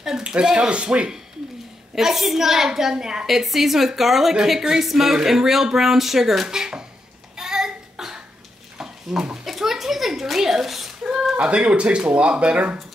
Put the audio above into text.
It's kind of sweet. I should not have done that. It's seasoned with garlic, hickory smoke, and real brown sugar. It sort of tastes like Doritos. I think it would taste a lot better.